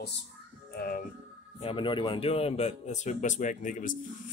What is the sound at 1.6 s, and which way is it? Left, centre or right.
Speech, left.